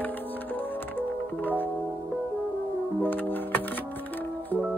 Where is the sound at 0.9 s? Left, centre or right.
Left.